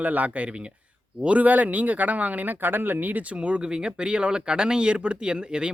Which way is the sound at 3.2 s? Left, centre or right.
Right.